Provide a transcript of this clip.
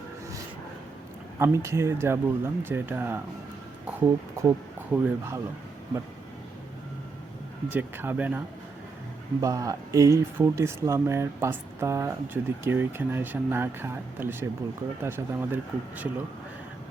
আমি খেয়ে যা বললাম যে এটা খুব খুব খুবই ভালো, বাট যে খাবে না বা এই ফুড ইসলামের পাস্তা যদি কেউ এখানে এসে না খায় তাহলে সে ভুল করে। তার সাথে আমাদের কুক ছিল।